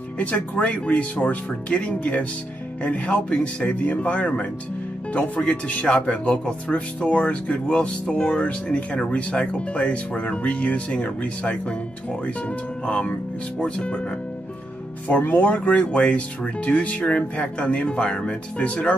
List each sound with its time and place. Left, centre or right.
0.2 s speech: left
5.7 s speech: left
15.0 s speech: left